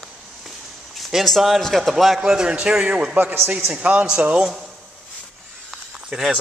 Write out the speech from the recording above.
Inside, it's got the black leather interior with bucket seats and console. It has